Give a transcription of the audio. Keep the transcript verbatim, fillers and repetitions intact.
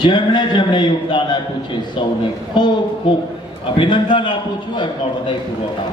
જેમણે જેમણે યોગદાન આપ્યું છે, સૌને ખૂબ ખૂબ અભિનંદન આપું છું. એમનો હૃદયપૂર્વક આભાર.